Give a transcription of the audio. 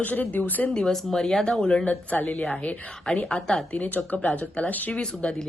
दिवसेंदिवस मर्यादा ओलांडत चाललेली आहे आणि आता तिने चक्क प्राजक्ताला शिवी सुद्धा दिली.